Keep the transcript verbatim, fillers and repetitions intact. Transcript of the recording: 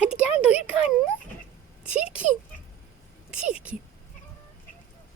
Hadi gel doyur karnını. Çirkin. Çirkin.